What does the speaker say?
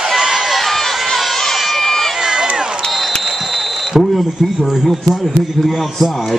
Hoy on the keeper. He'll try to take it to the outside.